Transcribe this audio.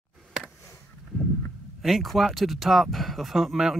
Ain't quite to the top of Hump Mountain.